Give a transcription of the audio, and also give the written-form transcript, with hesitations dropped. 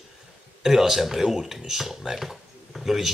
Arrivava sempre ultimo, insomma, ecco.